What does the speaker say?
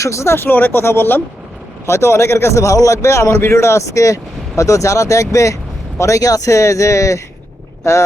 আসলে অনেক কথা বললাম, হয়তো অনেকের কাছে ভালো লাগবে আমার ভিডিওটা আজকে। হয়তো যারা দেখবে, অনেকে আছে যে।